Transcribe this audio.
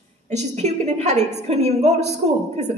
And she's puking and headaches, couldn't even go to school because it